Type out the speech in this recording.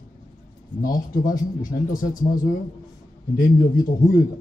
Nachgewaschen, ich nenne das jetzt mal so, indem wir wiederholt.